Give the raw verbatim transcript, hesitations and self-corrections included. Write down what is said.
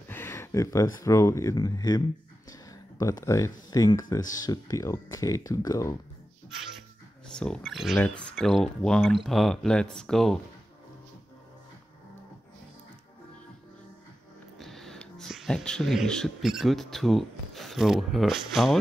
If I throw in him, but I think this should be okay to go. So let's go, Wampa, let's go. So actually we should be good to throw her out.